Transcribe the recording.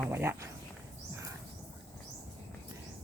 Wala.